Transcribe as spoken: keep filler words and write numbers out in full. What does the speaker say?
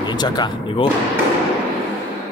Ninchaka, igo.